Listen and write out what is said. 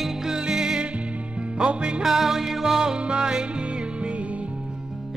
Clear, hoping how you all might hear me.